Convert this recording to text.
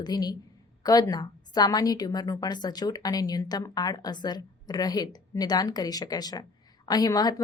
સુધીની કદના સામાન્ય ટ્યુમરનું પણ સચોટ અને ન્યૂનતમ આડઅસર રહિત નિદાન કરી શકે છે. અહીં મહત્વ.